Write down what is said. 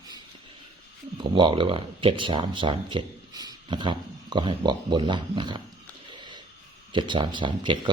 ผมบอกเลยว่า7337นะครับ ก็ให้บอกบนล่างนะครับ 7337ก็